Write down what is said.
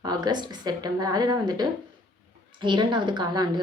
August, September. அதுதான் வந்துட்டு இரண்டாவது காலாண்டு.